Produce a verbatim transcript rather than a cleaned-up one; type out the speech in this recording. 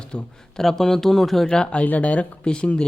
असतो. तर आपण तो न ठेवता आईला डायरेक्ट पेसिंग दिले.